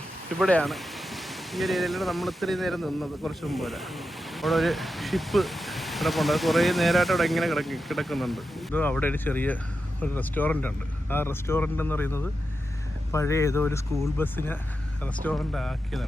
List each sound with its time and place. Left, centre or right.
0.3 s speech: centre